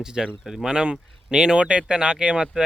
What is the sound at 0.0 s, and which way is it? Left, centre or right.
Speech, centre.